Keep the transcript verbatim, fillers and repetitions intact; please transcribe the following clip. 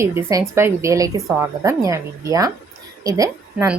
Designs by വിദ്യയിലേക്ക് സ്വാഗതം. ഞാൻ വിദ്യ. ഇത് നന്ദ.